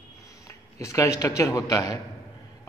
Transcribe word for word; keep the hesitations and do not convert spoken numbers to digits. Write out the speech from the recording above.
इसका स्ट्रक्चर होता है।